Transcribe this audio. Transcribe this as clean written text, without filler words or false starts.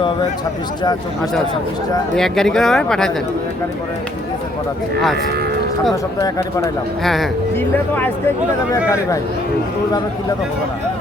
হবে 26টা, 24টা, 26টা। এই এক গাড়ি করে পাঠাই দেন। এক গাড়ি করে কিনতেছে, পাঠাচ্ছি। আচ্ছা। সামনের সপ্তাহে এক গাড়ি পাঠাইলাম। হ্যাঁ হ্যাঁ কিনলে তো আজকে কিনে যাবে এক গাড়ি ভাই, কিন্তু ওইভাবে কিনলে তো হবে না।